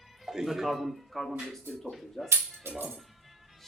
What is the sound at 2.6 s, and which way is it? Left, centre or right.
Speech, right.